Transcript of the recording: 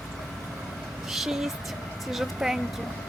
6, ці жовтенькі.